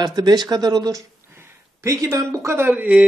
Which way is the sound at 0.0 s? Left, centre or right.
Right.